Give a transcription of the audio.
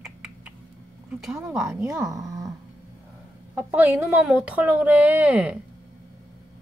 그렇게 하는 거 아니야. 아빠가 이놈 하면 어떡하려고 그래.